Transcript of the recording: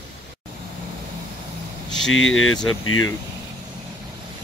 She is a beaut.